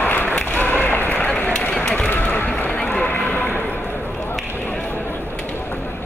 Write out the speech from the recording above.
多分見てんだけど既読してないんだよね。